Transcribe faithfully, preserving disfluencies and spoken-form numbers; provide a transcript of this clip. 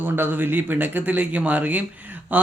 കൊണ്ട് അത് വലിയ പിണക്കത്തിലേക്ക് മാറുകയും.